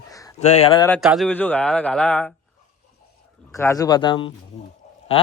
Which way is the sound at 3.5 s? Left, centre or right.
Centre.